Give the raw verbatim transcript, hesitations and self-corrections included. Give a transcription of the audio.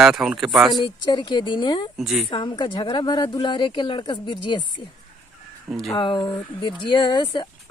आया था उनके पास? शनिचर के दिन जी। शाम का झगड़ा भरा दुलारे के लड़का बिरजियस से। जी। और बिरजियस।